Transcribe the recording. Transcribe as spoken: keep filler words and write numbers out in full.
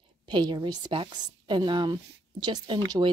Pay your respects and um, just enjoy.